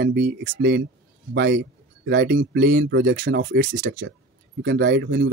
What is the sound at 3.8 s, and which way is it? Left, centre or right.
Speech, right.